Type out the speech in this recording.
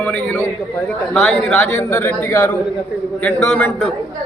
నాయిని రాజేందర్ రెడ్డి గారు ఎండోమెంట్.